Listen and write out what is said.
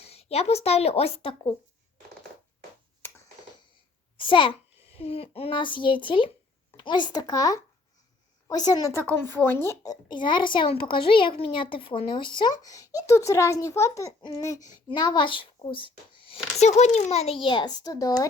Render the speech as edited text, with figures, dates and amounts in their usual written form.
Я поставлю ось таку. Все. У нас є ціль. Ось така. Ось на такому фоні. І зараз я вам покажу, як міняти фони. Ось це. І тут різні фони на ваш вкус. Сьогодні в мене є 100 доларів.